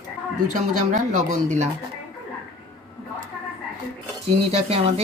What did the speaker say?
2 চামচ আমরা লবণ দিলাম। চিনিটাকে আমাদের।